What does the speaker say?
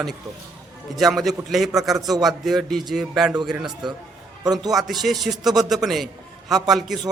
निघतो की ज्यामध्ये कुठल्याही प्रकारचं वाद्य, DJ, band वगैरे नसतं, परंतु अतिशय शिस्तबद्धपणे हा पालखी सोहळा.